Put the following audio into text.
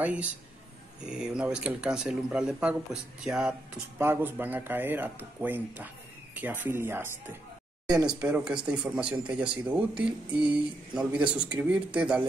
País. Una vez que alcance el umbral de pago, pues ya tus pagos van a caer a tu cuenta que afiliaste. Bien, espero que esta información te haya sido útil y no olvides suscribirte, darle